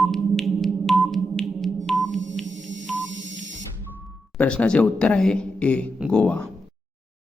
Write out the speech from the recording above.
प्रश्नाचे उत्तर आहे ए गोवा.